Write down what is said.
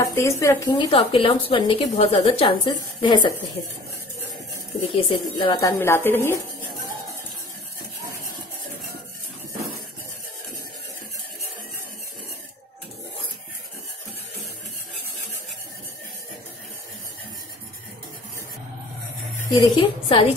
आप तेज पे रखेंगे तो आपके लम्प्स बनने के बहुत ज्यादा चांसेस रह सकते हैं। देखिए, इसे लगातार मिलाते रहिए। ये देखिए, सारी